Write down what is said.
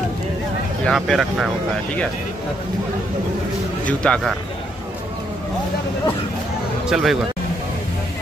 यहाँ पे रखना होता है, ठीक है। जूता घर। चल भाई।